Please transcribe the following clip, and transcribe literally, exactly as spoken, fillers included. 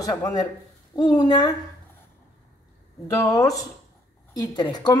Vamos a poner una, dos y tres. Con